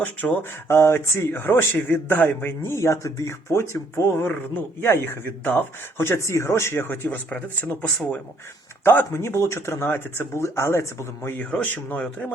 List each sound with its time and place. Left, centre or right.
0.2 s speech: centre
0.7 s speech: left
8.8 s speech: left
11.3 s speech: left